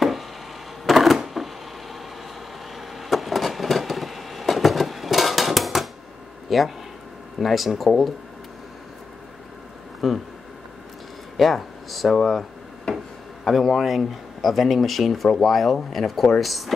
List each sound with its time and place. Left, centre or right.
0.8 s a sound: centre
3.0 s vehicle: centre
6.5 s speech: centre
10.0 s speech: centre
11.3 s speech: centre
12.9 s a sound: centre
13.4 s speech: centre